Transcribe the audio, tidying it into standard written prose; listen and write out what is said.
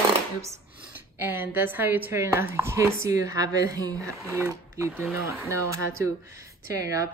Oops. And that's how you turn it off in case you have it and you do not know how to turn it off.